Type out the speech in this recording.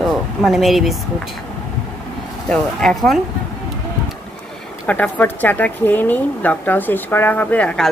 তো মানে Mary biscuit. তো এখন ফটাফট চাটা খেয়ে নিই, ব্লগটাও শেষ করা হবে। আর কাল।